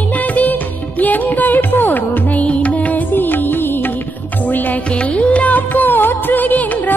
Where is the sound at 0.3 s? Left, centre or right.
Left.